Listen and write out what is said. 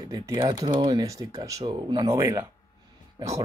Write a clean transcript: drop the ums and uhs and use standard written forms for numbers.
teatro, en este caso una novela, mejor.